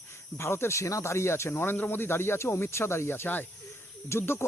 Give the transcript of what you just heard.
ভারতের সেনা দাঁড়িয়ে আছে, নরেন্দ্র মোদী দাঁড়িয়ে আছে, অমিত শাহ দাঁড়িয়ে আছে, আয় যুদ্ধ।